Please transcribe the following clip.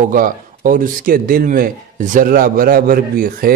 होगा और उसके दिल में ज़र्रा बराबर भी खैर।